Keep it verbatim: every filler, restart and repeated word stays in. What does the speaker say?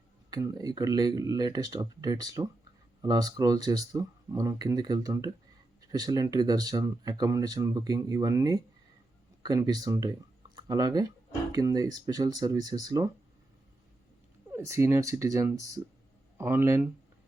కింద ఇక్కడ లే లేటెస్ట్ అప్డేట్స్లో అలా స్క్రోల్ చేస్తూ మనం కిందకి వెళ్తుంటే special entry darshan, accommodation booking ఇవన్నీ కనిపిస్తుంటాయి. అలాగే కింద స్పెషల్ సర్వీసెస్లో senior citizens online.